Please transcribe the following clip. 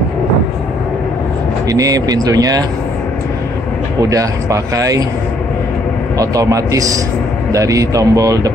Ini pintunya udah pakai otomatis dari tombol depan.